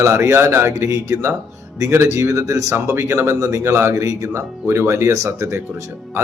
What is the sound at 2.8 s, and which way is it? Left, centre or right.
Speech, right.